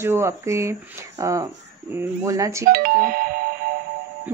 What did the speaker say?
जो आपके बोलना चाहिए जो।